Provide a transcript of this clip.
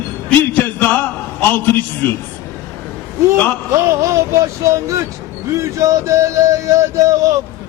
Bir kez daha altını çiziyoruz. Bu daha başlangıç, mücadeleye devam.